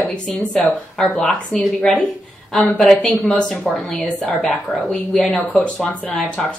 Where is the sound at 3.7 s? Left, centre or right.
Centre.